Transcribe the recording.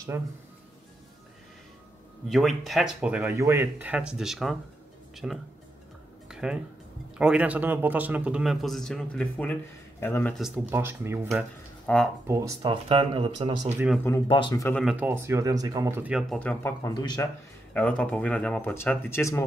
Që? Jo i touch po dhe ka, jo e touch diçka. Që në? Okej. Ok, që do me bo tash, në po du me pozicionu telefonin edhe me testu bashkë me juve a po starten, edhe pse nëse s'di me punu bashkë në fillim me to, si jo djem se i kam ato tjerat, po ato janë pak më ndryshe, edhe ta po vina djema po chat, i qesë.